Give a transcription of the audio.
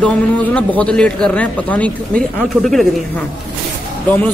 Domino's ना बहुत late कर रहे हैं, पता नहीं मेरी आँख छोटी क्यों लग रही है। हाँ डोमिनोज।